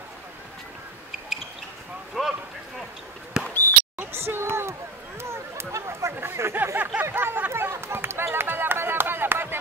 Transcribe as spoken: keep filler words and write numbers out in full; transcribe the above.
Bella, bella, bella, bella.